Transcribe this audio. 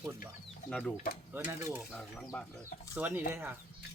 พุ่นบ่ นาดู เออน่าดู หลังบ้านเลย สวนนี่เลยค่ะ